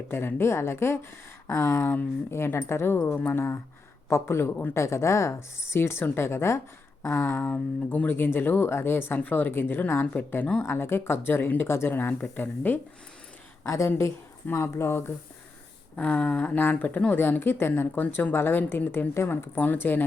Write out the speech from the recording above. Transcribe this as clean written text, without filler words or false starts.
పెట్టానండి. అలాగే ఏంటంటారు, మన పప్పులు ఉంటాయి కదా, సీడ్స్ ఉంటాయి కదా, గుమ్మడి గింజలు, అదే సన్ఫ్లవర్ గింజలు నానపెట్టాను. అలాగే ఖర్జూర, ఎండు ఖర్జూర నానపెట్టానండి. అదండి మా బ్లాగ్. నానపెట్టాను, ఉదయానికి తిన్నాను. కొంచెం బలమైన తిండి తింటే మనకి పనులు చేయని.